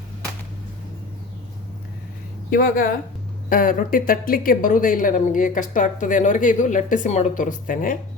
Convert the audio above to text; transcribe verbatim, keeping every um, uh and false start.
ಇವಾಗ ರೊಟ್ಟಿ ತಟ್ಟಲಿಕ್ಕೆ ಬರುವುದೇ ಇಲ್ಲ, ನಮಗೆ ಕಷ್ಟ ಆಗ್ತದೆ ಅನ್ನೋರಿಗೆ ಇದು ಲಟ್ಟಿಸಿ ಮಾಡೋದು ತೋರಿಸ್ತೇನೆ.